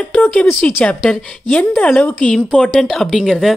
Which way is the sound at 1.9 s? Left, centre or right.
Left.